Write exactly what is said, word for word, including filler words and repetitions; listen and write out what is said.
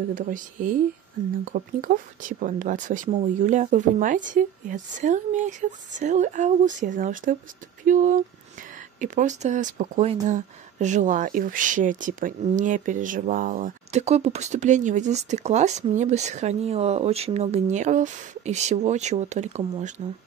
Друзей, одногруппников, типа двадцать восьмого июля. Вы понимаете, я целый месяц, целый август, я знала, что я поступила, и просто спокойно жила, и вообще, типа, не переживала. Такое бы поступление в одиннадцатый класс мне бы сохранило очень много нервов и всего, чего только можно.